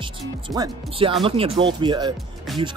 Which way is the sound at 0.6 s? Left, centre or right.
Centre.